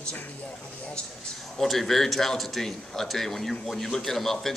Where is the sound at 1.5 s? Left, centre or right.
Centre.